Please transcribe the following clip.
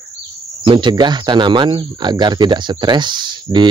Mencegah tanaman agar tidak stres di